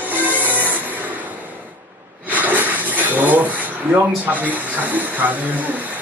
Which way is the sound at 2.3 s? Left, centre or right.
Right.